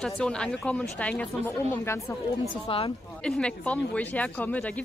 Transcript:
Station angekommen und steigen jetzt nochmal um, um ganz nach oben zu fahren. In MeckPomm, wo ich herkomme, da gibt